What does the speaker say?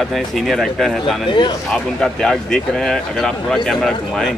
हैं, senior actor हैं सानंद जी, आप उनका त्याग देख रहे हैं। अगर आप थोड़ा कैमरा घुमाएंगे।